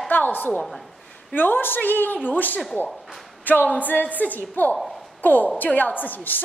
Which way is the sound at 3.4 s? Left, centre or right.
Left.